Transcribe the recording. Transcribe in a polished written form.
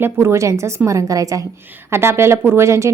आपल्या पूर्वजांचं स्मरण करायचं आहे. आता आपल्याला पूर्वजांचे